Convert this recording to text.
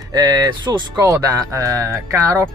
Su Skoda Karoq.